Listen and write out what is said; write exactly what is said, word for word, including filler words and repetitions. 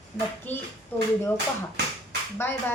नक्की तो व्हिडिओ पहा. Bye bye.